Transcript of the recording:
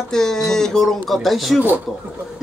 手評論家大集合と。